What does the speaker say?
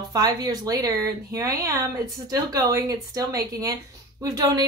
5 years later, here I am. It's still going. It's still making it. We've donated.